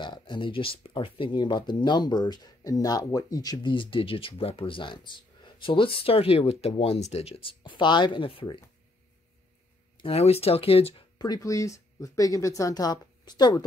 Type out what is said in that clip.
And they just are thinking about the numbers and not what each of these digits represents. So let's start here with the ones digits, a 5 and a 3. And I always tell kids, pretty please, with bacon bits on top, start with the